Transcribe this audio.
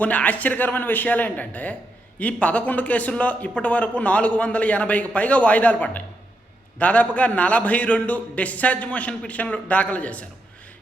కొన్ని ఆశ్చర్యకరమైన విషయాలు ఏంటంటే ఈ 11 కేసుల్లో ఇప్పటి వరకు 480కి పైగా వాయిదాలు పడ్డాయి. దాదాపుగా 42 డిశ్చార్జ్ మోషన్ పిటిషన్లు దాఖలు చేశారు.